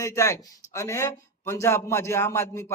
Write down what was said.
નહીં થાય. અને પંજાબમાં જે આમ આદમી